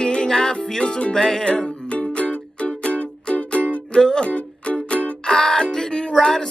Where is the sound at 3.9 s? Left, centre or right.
Left.